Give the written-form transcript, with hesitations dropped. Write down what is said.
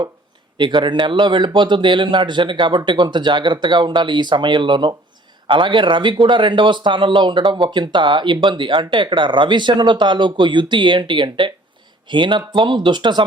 ఇక 2 నెలల్లో వెళ్ళిపోతుంది ఏలినాటి శని కాబట్టి కొంత జాగ్రత్తగా ఉండాలి ఈ సమయంలోనూ. అలాగే రవి కూడా రెండవ స్థానంలో ఉండడం ఒకంత ఇబ్బంది. అంటే ఇక్కడ రవి శనుల తాలూకు యుతి ఏంటి అంటే హీనత్వం, దుష్ట.